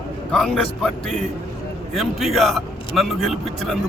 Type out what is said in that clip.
Congress party ఎంపీగా నన్ను గెలిపించినందుకు.